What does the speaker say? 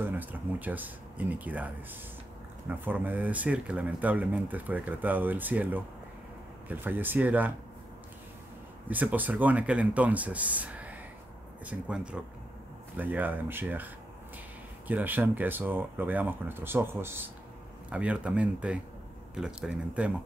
De nuestras muchas iniquidades. Una forma de decir que lamentablemente fue decretado del cielo que él falleciera y se postergó en aquel entonces ese encuentro, la llegada de Mashiach. Quiera Hashem que eso lo veamos con nuestros ojos, abiertamente, que lo experimentemos.